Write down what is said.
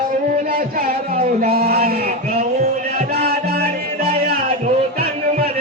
गौला चारवला. आणि गौल्या दादारी दया धोतन.